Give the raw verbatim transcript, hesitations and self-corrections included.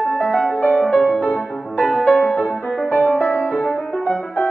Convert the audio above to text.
(no speech)